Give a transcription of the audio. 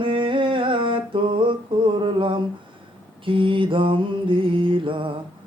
এত করলাম, কি দাম দিলা?